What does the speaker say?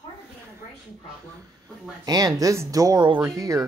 And this door over here.